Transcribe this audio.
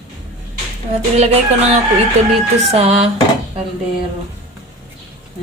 At ilagay ko na nga po ito dito sa kaldero.